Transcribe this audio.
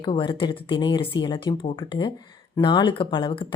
வறுத்தெடுத்து திணையரிசி எல்லாத்தையும் போட்டுட்டு 4 கப் அளவுக்கு.